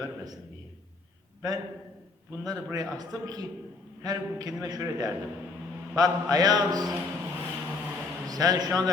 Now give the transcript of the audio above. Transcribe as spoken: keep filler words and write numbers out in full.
Görmesin diye. Ben bunları buraya astım ki her gün kendime şöyle derdim. Bak Ayaz, sen şu anda